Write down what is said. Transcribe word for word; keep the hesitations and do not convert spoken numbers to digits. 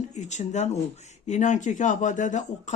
İçinden ol. İnan ki Kabe'de de o.